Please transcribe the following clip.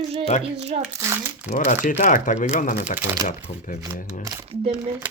Tak? Że jest rzadko, nie? No raczej tak, tak wygląda na taką rzadką pewnie, nie? The